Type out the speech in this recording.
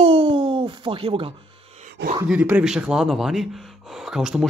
Oh, fuck, evo ga. Ljudi, previše hladno vani. Kao što možete.